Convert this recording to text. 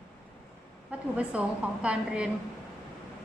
วัตถุประสงค์ของการเรียน